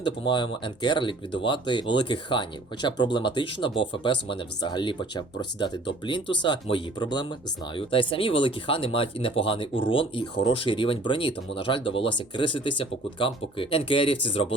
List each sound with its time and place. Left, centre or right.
0.0 s speech: centre